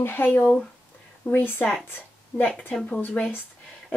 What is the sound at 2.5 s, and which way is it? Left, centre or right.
Speech, centre.